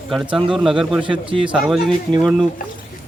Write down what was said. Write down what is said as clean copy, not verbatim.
गडचांदूर नगर परिषदची सार्वजनिक निवडणूक.